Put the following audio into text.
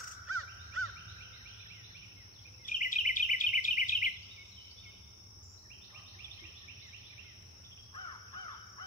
(no speech)